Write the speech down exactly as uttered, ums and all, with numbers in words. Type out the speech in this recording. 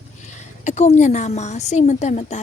အကိုမျက်နှာမှာစိတ်မသက်မသာ။